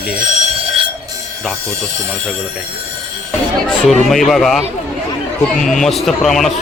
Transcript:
आहे. दाखवतोच तुम्हाला सगळं काय. सुरमई बघा, खूप मस्त प्रमाणात.